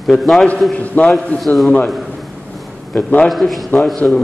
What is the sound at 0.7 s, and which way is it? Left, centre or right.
Speech, left.